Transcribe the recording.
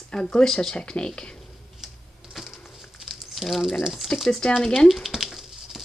A glitter technique. So I'm going to stick this down again.